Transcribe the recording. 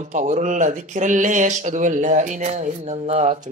പവറുള്ള ദിക്റല്ലേ അഷ്ഹദു അല്ലാ ഇലാഹ ഇല്ലല്ലാഹ്.